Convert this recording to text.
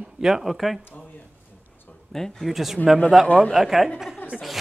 Yeah, okay. Oh, yeah. Sorry. Yeah, you just remember that one? Okay.